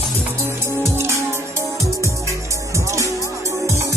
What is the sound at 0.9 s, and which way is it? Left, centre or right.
Music, right.